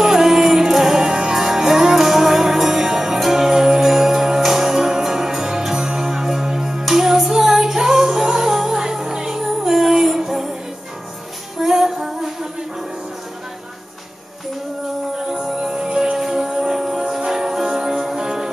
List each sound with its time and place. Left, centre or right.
0.0 s music: centre
11.5 s music: centre
15.1 s music: centre